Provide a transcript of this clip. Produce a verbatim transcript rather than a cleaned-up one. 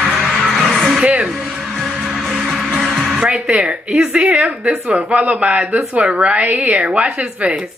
Him. Right there. You see him? This one. Follow my, this one right here. Watch his face.